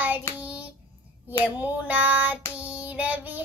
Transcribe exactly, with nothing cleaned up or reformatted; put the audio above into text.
Yamuna.